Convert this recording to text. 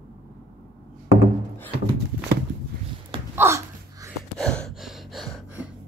Oh.